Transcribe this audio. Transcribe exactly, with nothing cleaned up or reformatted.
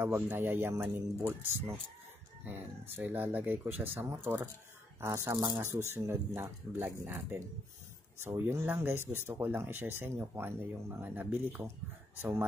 Tawag na yayamanin bolts, no. Ayan. So ilalagay ko siya sa motor uh, sa mga susunod na vlog natin. So yun lang guys, gusto ko lang i-share sa inyo kung ano yung mga nabili ko. So.